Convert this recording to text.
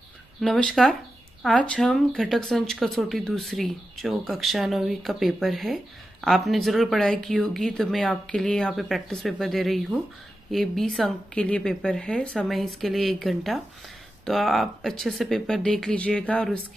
नमस्कार, आज हम घटक संच कसौटी दूसरी जो कक्षा 9वीं का पेपर है, आपने ज़रूर पढ़ाई की होगी, तो मैं आपके लिए यहाँ पे प्रैक्टिस पेपर दे रही हूँ। ये 20 अंक के लिए पेपर है, समय इसके लिए 1 घंटा। तो आप अच्छे से पेपर देख लीजिएगा और उसकी।